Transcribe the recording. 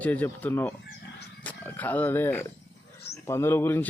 చెప్తున్నావు కాదు, అదే పందుల గురించి.